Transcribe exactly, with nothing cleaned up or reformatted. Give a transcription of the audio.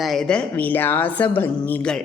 അതായത് വിലാസഭംഗികൾ.